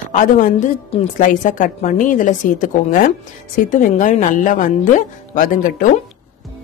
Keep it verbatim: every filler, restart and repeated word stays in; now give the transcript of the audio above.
அது வந்து ஸ்லைஸாக கட் பண்ணி இதில் சேர்த்துக்கோங்க. சேர்த்து வெங்காயம் நல்லா வந்து வதங்கட்டும்.